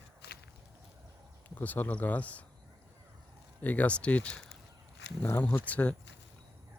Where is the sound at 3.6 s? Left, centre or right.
Left.